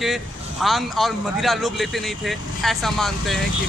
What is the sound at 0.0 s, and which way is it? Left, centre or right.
Speech, centre.